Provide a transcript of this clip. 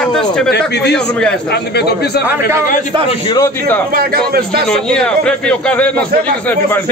Επειδή αντιμετωπίσαμε με μεγάλη προχειρότητα την κοινωνία, πρέπει ο κάθε ένας πολίτης να επιβαρυνθεί.